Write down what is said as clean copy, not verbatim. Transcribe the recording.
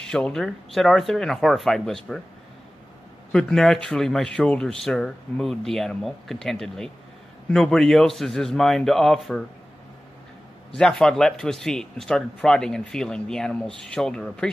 Shoulder? Said Arthur in a horrified whisper. But naturally my shoulder, sir, mooed the animal contentedly. Nobody else's is mine to offer. Zaphod leapt to his feet and started prodding and feeling the animal's shoulder.